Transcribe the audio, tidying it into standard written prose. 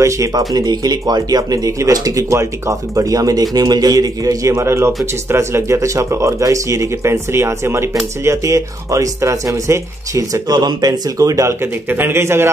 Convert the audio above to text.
Shape आपने देख ली, quality आपने देख ली, वेस्ट की क्वालिटी काफी बढ़िया हमें देखने को मिल जाएगी। ये देखिएगा ये हमारा लॉक कुछ इस तरह से लग जाता है शार्पनर। और गाइस ये देखिए पेंसिल, यहाँ से हमारी पेंसिल जाती है और इस तरह से हम इसे छील सकते हैं। तो अब हम पेंसिल को भी डाल कर देखते हैं। एंड गाइस अगर